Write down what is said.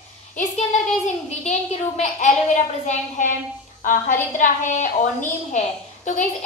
इसके अंदर guys ingredient के रूप में aloe vera present है, हरिद्रा है और नीम है। तो गाइस